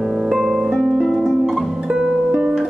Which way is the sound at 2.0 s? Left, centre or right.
Centre.